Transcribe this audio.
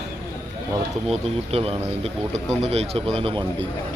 വളർത്തു പോത്തും കുട്ടികളാണ്. അതിന്റെ കൂട്ടത്തൊന്ന് കഴിച്ചപ്പോൾ അതിന്റെ മണ്ടി.